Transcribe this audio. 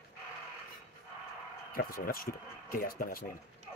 Get off this lane. That's stupid. Gay ass, dumbass lane.